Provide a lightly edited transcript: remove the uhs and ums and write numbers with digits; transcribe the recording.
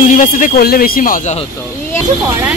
ইউনিভার্সিটিতে করলে বেশি মজা হতো। কিছু করার।